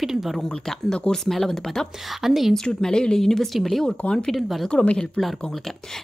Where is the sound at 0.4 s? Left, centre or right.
Centre.